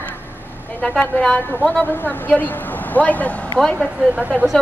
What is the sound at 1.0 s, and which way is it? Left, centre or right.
Speech, left.